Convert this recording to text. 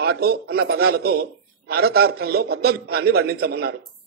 Auto అన్న పదాలతో భారతార్థంలో పద్మవ్యూహాన్ని వర్ణించమన్నారు.